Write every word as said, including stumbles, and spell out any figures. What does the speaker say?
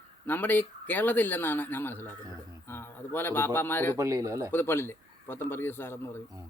നമ്മുടെ ഈ കേരളത്തിലില്ലെന്നാണ് ഞാൻ മനസ്സിലാക്കുന്നത്. ആ, അതുപോലെ ബാപ്പാമാർ പുതുപ്പള്ളിയിലെ അല്ലേ? പുതുപ്പള്ളിയിൽ പോത്തൻ വർഗീസ് സാറെന്ന് പറയും.